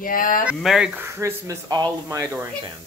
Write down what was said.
Yeah. Merry Christmas, all of my adoring fans.